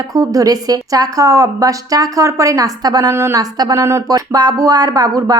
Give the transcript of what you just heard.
খুব ধরেছে। চা খাওয়া অভ্যাস। চা খাওয়ার পরে নাস্তা বানানো, নাস্তা বানানোর পর বাবু আর বাবুর বাবা।